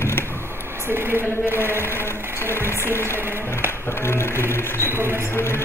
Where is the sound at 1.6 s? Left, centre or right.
Left.